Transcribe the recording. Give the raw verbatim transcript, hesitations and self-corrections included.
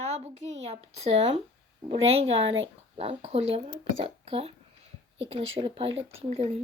Bugün yaptığım bu rengarenk olan kolye var. Bir dakika. Ekranı şöyle parlatayım, görün.